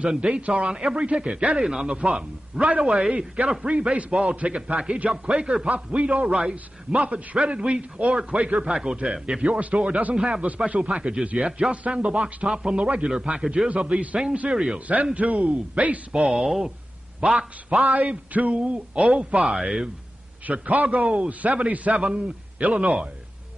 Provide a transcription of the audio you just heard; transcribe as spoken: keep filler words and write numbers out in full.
And dates are on every ticket. Get in on the fun. Right away, get a free baseball ticket package of Quaker Puffed Wheat or Rice, Muffet Shredded Wheat, or Quaker Pack-O-Ten. If your store doesn't have the special packages yet, just send the box top from the regular packages of these same cereals. Send to Baseball, Box five two oh five, Chicago seventy-seven, Illinois.